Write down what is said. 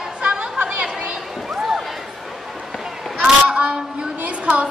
Someone calling as Green. I'm Eunice.